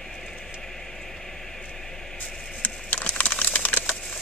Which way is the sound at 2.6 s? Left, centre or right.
Left.